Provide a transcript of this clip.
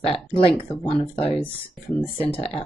that length of one of those from the center out.